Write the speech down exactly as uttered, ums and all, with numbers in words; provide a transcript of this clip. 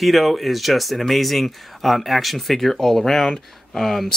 Cheeto is just an amazing um, action figure all around. Um,